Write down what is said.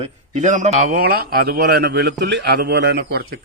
ഇല്ല നമ്മുടെ സവോള, അതുപോലെ തന്നെ വെളുത്തുള്ളി, അതുപോലെ തന്നെ കുറച്ച്.